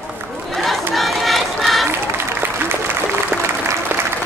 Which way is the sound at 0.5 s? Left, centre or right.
Centre.